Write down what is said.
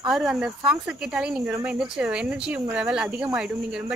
அவர் அந்த சாங்ஸை கேட்டாலே நீங்கள் ரொம்ப எனர்ஜி உங்கள் லெவல் அதிகமாகிடும். நீங்கள் ரொம்ப.